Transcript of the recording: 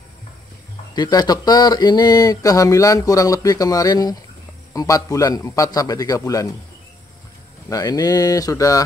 Di tes dokter ini kehamilan kurang lebih kemarin 4 bulan, 4 sampai 3 bulan. Nah, ini sudah